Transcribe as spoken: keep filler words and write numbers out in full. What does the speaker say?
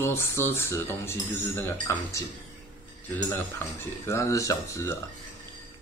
说奢侈的东西就是那个鮟鱇，就是那个螃蟹，可是它是小只的啊。